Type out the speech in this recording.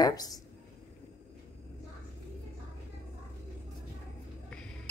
Herbs.